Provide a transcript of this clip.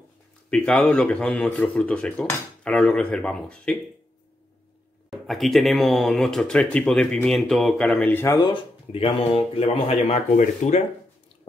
Picado lo que son nuestros frutos secos. Ahora lo reservamos, ¿sí? Aquí tenemos nuestros tres tipos de pimientos caramelizados. Digamos, le vamos a llamar cobertura.